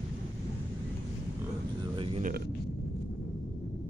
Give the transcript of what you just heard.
This is what you gonna.